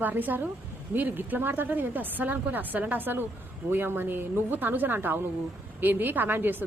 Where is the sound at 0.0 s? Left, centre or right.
Right.